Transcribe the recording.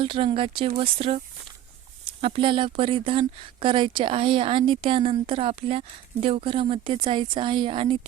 रंगाचे वस्त्र आपल्याला परिधान करायचे आहे आणि त्यानंतर आपल्या देवघरामध्ये जायचं आहे आणि.